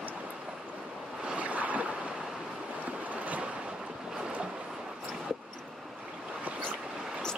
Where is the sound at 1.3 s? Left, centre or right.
Right.